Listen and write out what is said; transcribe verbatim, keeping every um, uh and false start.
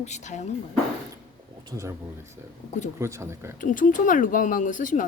혹시 다양한가요? 어, 전 잘 모르겠어요. 그죠? 그렇지 않을까요? 좀 촘촘한 르방망을 쓰시면.